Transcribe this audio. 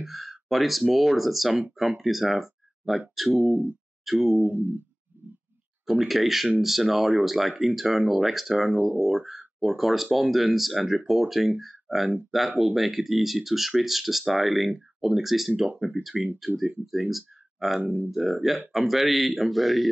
But it's more that some companies have like two communication scenarios, like internal or external, or correspondence and reporting, and that will make it easy to switch the styling on an existing document between two different things. And yeah, I'm very